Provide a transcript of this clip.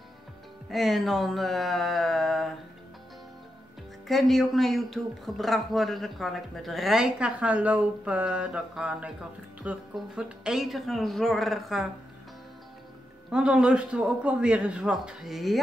En dan kan die ook naar YouTube gebracht worden. Dan kan ik met Rijka gaan lopen. Dan kan ik als ik terugkom voor het eten gaan zorgen. Want dan lusten we ook wel weer eens wat. Ja.